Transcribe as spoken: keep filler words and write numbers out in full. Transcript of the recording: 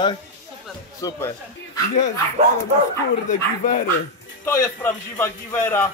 Super. Super. Jezu, ale masz kurde giwery. To jest prawdziwa giwera.